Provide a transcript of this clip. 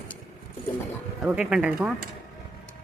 Rotate பண்ணுறதுக்கும்.